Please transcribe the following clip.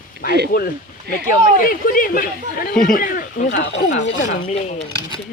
ไปคุณไม่เกี่ยวไม่เกี่ยว คุณดิมา คุ้มจะทำเล